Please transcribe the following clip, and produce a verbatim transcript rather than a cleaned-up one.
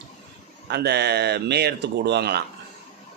அந்த மேயறதுக்கு விடுவாங்களாம்.